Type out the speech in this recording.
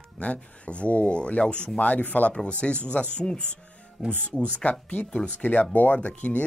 Né? Eu vou olhar o sumário e falar para vocês os assuntos, os capítulos que ele aborda aqui.